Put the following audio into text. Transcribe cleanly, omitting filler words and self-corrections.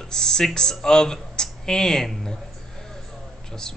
6 of 10. Justin.